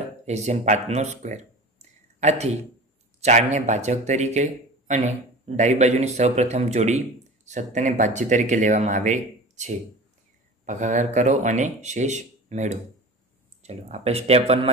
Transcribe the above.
Less than 5નો square. આથી 4ને ભાજક તરીકે અને ડાબી બાજુની સૌપ્રથમ જોડી 17ને ભાજ્ય તરીકે લેવામાં આવે છે. ભાગાકાર કરો અને શેષ મેળવો. ચલો, આપણે સ્ટેપ વનમાં.